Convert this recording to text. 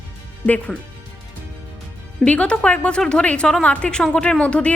দেখুন, বিগত কয়েক বছর ধরেই চরম আর্থিক সংকটের মধ্য দিয়ে।